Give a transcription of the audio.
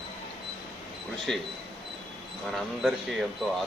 కృషి మనందరికీ ఎంతో.